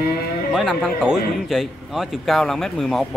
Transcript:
Mới 5 tháng tuổi của chú anh chị. Đó, chiều cao là 1m11.